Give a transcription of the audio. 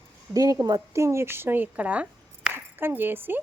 దీనికి మత్తు ఇంజెక్షన్ ఇక్కడ టక్కని చేసి.